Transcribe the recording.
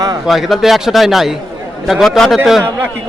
কয় কি, তাহলে তো 100টাই নাই। এটা গত হাটে তো।